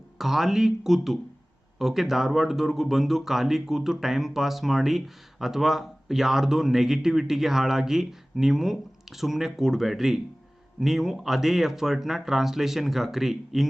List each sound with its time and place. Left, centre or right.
0.2 s speech: centre